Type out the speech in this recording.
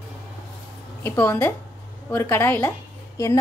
இப்போ வந்து ஒரு கடாயில் எண்ணெய்.